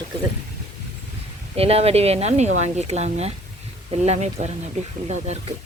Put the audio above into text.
இருக்குது. நிலாவடி வேணாலும் நீங்கள் வாங்கிக்கலாங்க. எல்லாமே பாருங்கள், அப்படியே ஃபுல்லாக தான் இருக்குது.